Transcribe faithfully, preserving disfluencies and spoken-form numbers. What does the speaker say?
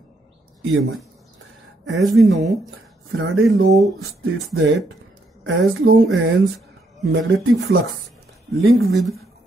E M I. As we know, Faraday law states that as long as magnetic flux linked with